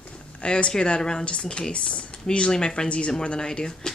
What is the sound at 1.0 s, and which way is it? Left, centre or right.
Speech, left.